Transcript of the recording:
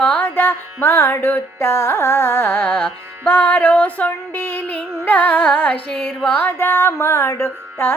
ಮಾಡುತ್ತಾ, ಬಾರೋ ಸೊಂಡಿಲಿಂದ ಆಶೀರ್ವಾದ ಮಾಡುತ್ತಾ.